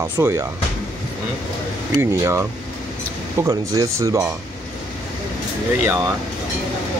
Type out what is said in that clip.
打碎啊。嗯。芋泥啊，不可能直接吃吧？你会咬啊。